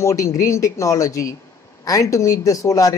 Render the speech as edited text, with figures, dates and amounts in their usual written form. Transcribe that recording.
Promoting green technology and to meet the solar